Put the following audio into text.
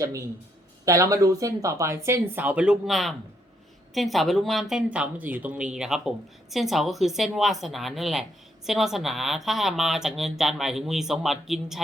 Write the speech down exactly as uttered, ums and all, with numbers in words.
จะมี แต่เรามาดูเส้นต่อไปเส้นเสาเป็นรูปงาม เส้นเสาเป็นรูปงามเส้นเสามันจะอยู่ตรงนี้นะครับผม เส้นเสาก็คือเส้นวาสนานั่นแหละ เส้นวาสนาถ้ามาจากเงินจันทร์หมายถึงมีสมบัติกินใช้